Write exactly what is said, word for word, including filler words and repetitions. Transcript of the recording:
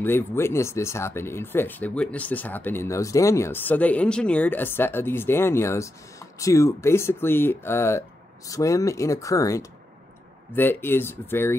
They've witnessed this happen in fish. They've witnessed this happen in those danios. So they engineered a set of these danios to basically uh, swim in a current that is very